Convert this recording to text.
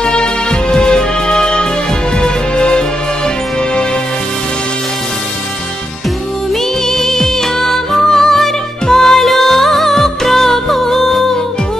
তুমি আমার পালক প্রভু।